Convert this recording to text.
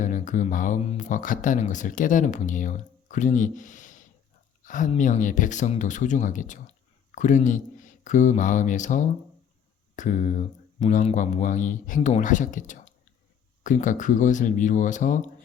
그 마음과 같다는 것을 깨달은 분이에요. 그러니 한 명의 백성도 소중하겠죠. 그러니 그 마음에서 그 문왕과 무왕이 행동을 하셨겠죠. 그러니까 그것을 미루어서.